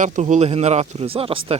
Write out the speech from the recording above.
Гули генератори, зараз теж.